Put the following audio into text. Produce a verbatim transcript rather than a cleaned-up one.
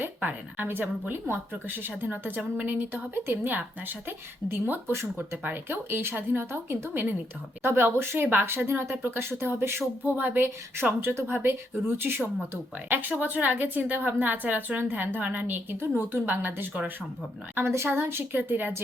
পারে না। আমি যেমন বলি, মত প্রকাশের স্বাধীনতা যেমন মেনে নিতে হবে, তেমনি আপনার সাথে দ্বিমত পোষণ করতে পারে কেউ, এই স্বাধীনতাও কিন্তু মেনে নিতে হবে। তবে অবশ্যই বাক স্বাধীনতা প্রকাশ হতে হবে সভ্যভাবে, সংযতভাবে, রুচিসম্মত উপায়। একশো বছর আগে চিন্তা ভাবনা, আচার আচরণ, ধ্যান ধারণা নিয়ে কিন্তু নতুন বাংলাদেশ গড়া সম্ভব নয়। আমাদের সাধারণ শিক্ষার্থীরা যে